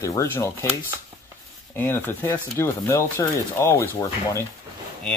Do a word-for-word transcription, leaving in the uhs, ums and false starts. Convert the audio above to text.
The original case. And if it has to do with the military, it's always worth money. And